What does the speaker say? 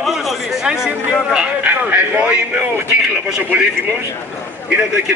Εγώ είμαι ο Κύκλωπας ο πολύθυμος. Είδατε και.